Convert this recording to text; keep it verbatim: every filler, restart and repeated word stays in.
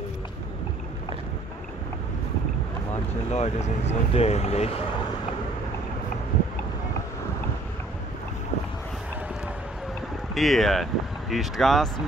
Manche Leute sind so dämlich. Hier, die Straßen.